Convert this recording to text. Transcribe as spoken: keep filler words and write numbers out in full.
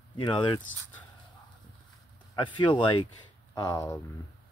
You know, there's, I feel like, um,